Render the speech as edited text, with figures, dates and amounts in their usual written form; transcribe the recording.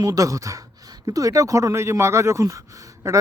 মুদ্রা কথা। কিন্তু এটাও ঘটনা, এই যে মাগা যখন একটা